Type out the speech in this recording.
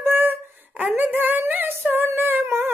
अनधन सोनमा।